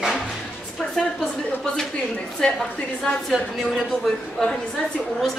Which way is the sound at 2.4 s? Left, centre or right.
Centre.